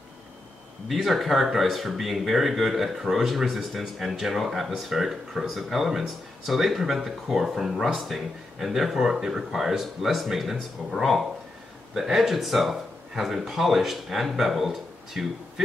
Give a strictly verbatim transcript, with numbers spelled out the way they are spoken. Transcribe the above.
These are characterized for being very good at corrosion resistance and general atmospheric corrosive elements, so they prevent the core from rusting and therefore it requires less maintenance overall. The edge itself has been polished and beveled to